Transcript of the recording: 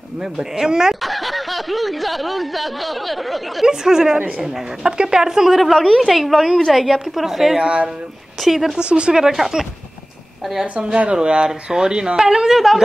मैं बच्चा। मैं नहीं समझ रहा। अब क्या प्यार से मुझे व्लॉगिंग नहीं चाहिए, व्लॉगिंग भी जाएगी आपकी पूरा फेस। यार। छी, इधर तो सूसू कर रखा आपने। अरे यार समझा करो यार, सॉरी ना। पहले मुझे बताओ।